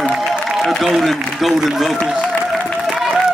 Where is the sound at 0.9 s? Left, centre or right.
Centre.